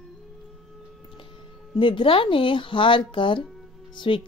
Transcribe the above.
निद्रा ने हार कर स्वीकार।